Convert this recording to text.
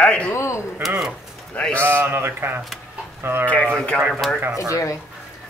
Ooh. Ooh. Nice. Another kind of. Another Cackling Counterpart. Hey, Jeremy.